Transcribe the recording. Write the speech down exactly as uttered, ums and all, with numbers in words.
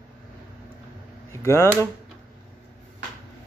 Ligando.